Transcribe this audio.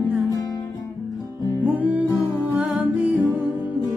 Mungu wa miungu.